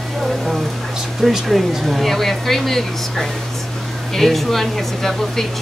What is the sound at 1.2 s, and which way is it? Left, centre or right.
Speech, centre.